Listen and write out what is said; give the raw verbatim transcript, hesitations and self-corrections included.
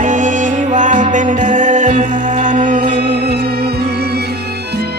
นี้วางเป็นเดิมพัน